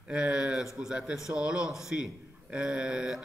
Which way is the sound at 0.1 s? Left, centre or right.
Centre.